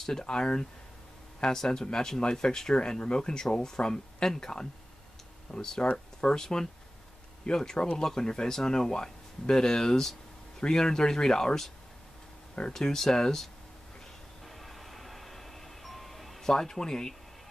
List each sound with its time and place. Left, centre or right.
0.0 s speech: centre
12.7 s speech: centre
14.6 s music: centre
16.4 s speech: centre